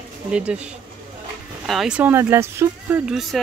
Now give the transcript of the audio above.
Les deux. Alors ici on a de la soupe douceur.